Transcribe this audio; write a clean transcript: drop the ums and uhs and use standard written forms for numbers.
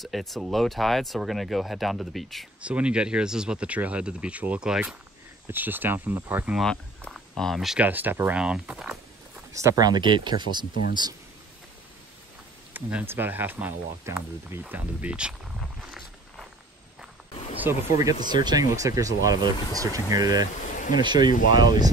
It's low tide, so we're gonna go head down to the beach. So when you get here, this is what the trailhead to the beach will look like. It's just down from the parking lot. You just gotta step around the gate, careful of some thorns. And then it's about a half mile walk down to the beach. So before we get to searching, it looks like there's a lot of other people searching here today. I'm gonna show you why all these